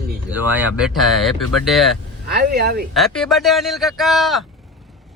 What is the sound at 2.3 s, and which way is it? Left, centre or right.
Speech, right.